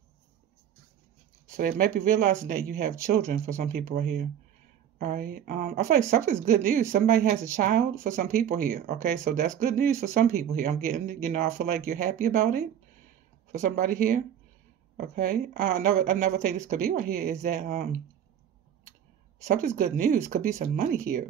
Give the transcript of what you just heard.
So they might be realizing that you have children for some people right here. All right. I feel like something's good news. Somebody has a child for some people here. Okay. So that's good news for some people here. I'm getting, you know, I feel like you're happy about it for somebody here. Okay. Another thing this could be right here is that something's good news. Could be some money here.